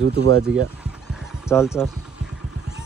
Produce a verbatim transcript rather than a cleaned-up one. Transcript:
तू बच गया, चल चल।